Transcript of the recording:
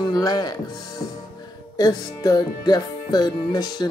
Last. It's the definition.